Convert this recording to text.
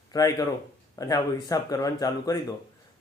Try કરો અને આવો હિસાબ કરવાનું ચાલુ કરી દો.